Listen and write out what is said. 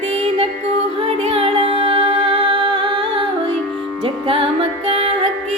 ನಕ್ಕು ಹಾಡ್ಯಾಳ, ಜಕ್ಕ ಮಕ್ಕ ಹಕ್ಕಿ.